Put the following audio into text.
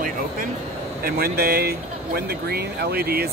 Open, and when the green LED is